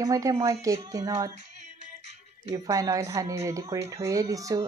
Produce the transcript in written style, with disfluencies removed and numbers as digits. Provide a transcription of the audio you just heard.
ইতিমধ্যে মই cake টিনত refine oil Sunny ready কৰি থৈয়ে দিছোঁ।